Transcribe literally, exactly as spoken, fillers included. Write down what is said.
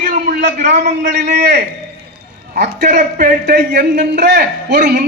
உள்ள கிராமங்களிலேயே அக்கரைப்பேட்டை என்கின்ற ஒரு.